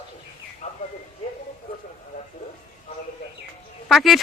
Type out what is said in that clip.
পাখি।